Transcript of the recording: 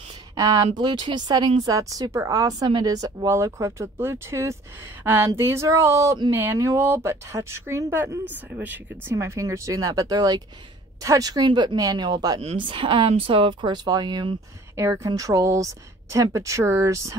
Bluetooth settings, that's super awesome. It is well equipped with Bluetooth. These are all manual but touchscreen buttons. I wish you could see my fingers doing that, but they're like touchscreen but manual buttons. So of course, volume, air controls, temperatures.